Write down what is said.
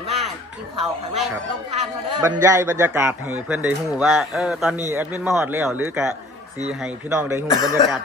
มากินข้าวข้างใน ครับ โรงทานเขาเด้อ บรรยายบรรยากาศให้เพิ่นได้ฮู้ว่า เออ ตอนนี้แอดมินมาฮอดแล้ว หรือกะสิให้พี่น้องได้ฮู้บรรยากาศ